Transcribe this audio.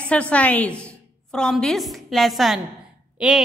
Exercise from this lesson. A.